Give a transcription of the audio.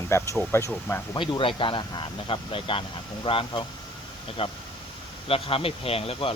แบบโฉบไปโฉบมา ผมให้ดูรายการอาหารนะครับ รายการอาหารของร้านเขา นะครับ ราคาไม่แพงแล้วก็